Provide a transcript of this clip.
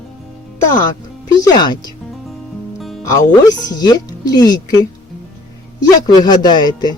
Так, 5. А ось є лійки. Як ви гадаєте,